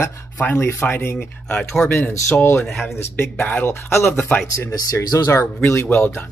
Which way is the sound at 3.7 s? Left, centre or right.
Left.